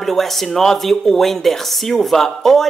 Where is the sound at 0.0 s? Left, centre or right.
Centre.